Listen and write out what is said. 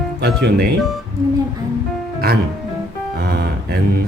What's your name? My name An. An. 아, N.